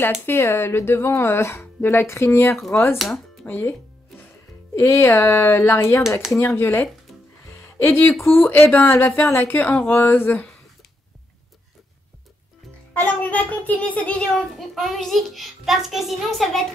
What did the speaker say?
Elle a fait le devant de la crinière rose, hein, voyez, et l'arrière de la crinière violette. Et du coup, eh ben, elle va faire la queue en rose. Alors on va continuer cette vidéo en musique parce que sinon ça va être